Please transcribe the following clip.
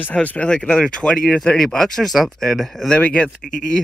Just have to spend like another 20 or 30 bucks or something. And then we get the